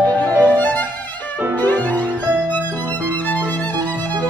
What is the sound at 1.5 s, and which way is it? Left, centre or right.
Violin, left.